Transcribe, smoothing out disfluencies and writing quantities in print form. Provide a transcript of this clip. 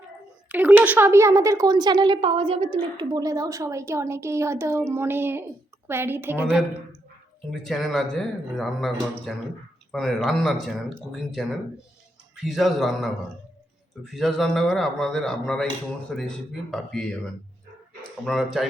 এগুলো সবই আমাদের কোন চ্যানেলে পাওয়া যাবে তুমি একটু বলে দাও সবাইকে, অনেকেই হয়তো মনে কোয়ারি থেকে আমাদের একটি চ্যানেল আছে, রান্নাঘর চ্যানেল, মানে রান্নার channel, cooking channel, ফিজাজ রান্নাঘর। তো ফিজাজ রান্নাঘরে আপনারা এই সমস্ত রেসিপি পেয়ে যাবেন। আপনারা চাই।